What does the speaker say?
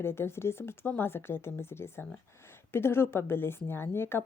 Закритим зрізом з двома закритими зрізами. Підгрупа білизняні, яка